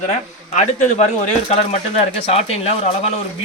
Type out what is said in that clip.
அடுத்தது பாருங்க, ஒரே ஒரு கலர் மட்டும்தான் இருக்கு. சாட்டின்ல ஒரு அழகான ஒரு.